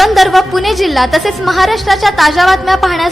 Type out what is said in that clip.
पुरंदर व पुणे जिल्हा तसेच महाराष्ट्राच्या ताज्या बातम्या पाहण्यास.